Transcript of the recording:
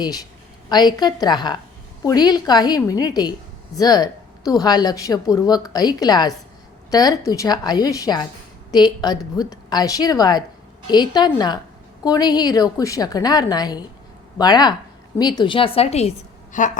ऐकत राहा. पुढील काही मिनिटे जर तू हा लक्षपूर्वक ऐकलास तर तुझ्या आयुष्यात ते अद्भुत आशीर्वाद येताना कोणीही रोखू शकणार नाही. बाळा, मी तुझ्यासाठीच हा.